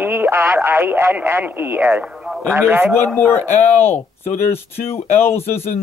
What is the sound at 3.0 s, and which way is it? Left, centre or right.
Speech, centre.